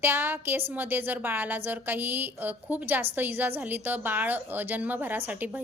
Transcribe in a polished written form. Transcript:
त्या केसमध्ये जर बाळाला जर काही खूप जास्त इजा झाली तर बाळ जन्मभरासाठी.